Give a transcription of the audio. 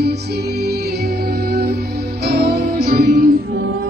To you, oh, dream.